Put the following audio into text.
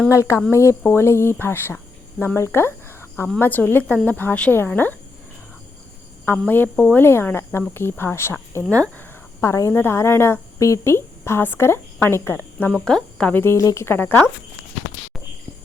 ഞങ്ങൾക്കമ്മയെപ്പോലെ ഈ ഭാഷ. നമ്മൾക്ക് അമ്മ ചൊല്ലിത്തന്ന ഭാഷയാണ്, അമ്മയെപ്പോലെയാണ് നമുക്ക് ഈ ഭാഷ എന്ന് പറയുന്നത് ആരാണ്? PT Bhaskara Panicker. നമുക്ക് കവിതയിലേക്ക് കടക്കാം.